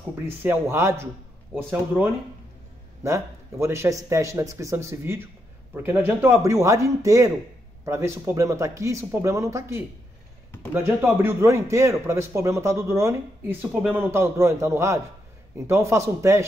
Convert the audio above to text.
Descobrir se é o rádio ou se é o drone, né? Eu vou deixar esse teste na descrição desse vídeo, porque não adianta eu abrir o rádio inteiro para ver se o problema está aqui e se o problema não está aqui. Não adianta eu abrir o drone inteiro para ver se o problema está do drone e se o problema não está no drone, está no rádio. Então eu faço um teste.